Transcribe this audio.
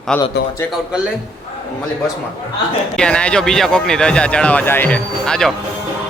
હાલો તો ચેકઆઉટ કરી લે, મળી બસમાં. અને આ જો બીજા કોકની ધજા ચડાવવા જાય છે. આ જો.